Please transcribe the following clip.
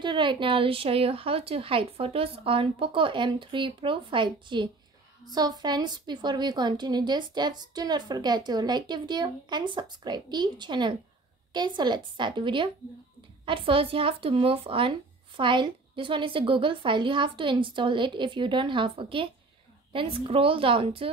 Right now I'll show you how to hide photos on Poco M3 Pro 5G. So friends, before we continue the steps, do not forget to like the video and subscribe the channel. Okay, so let's start the video. At first, you have to move on file. This one is the Google file. You have to install it if you don't have, okay? Then scroll down to